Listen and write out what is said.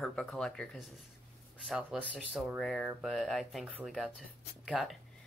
Herpa collector because Southwests are so rare, but I thankfully got.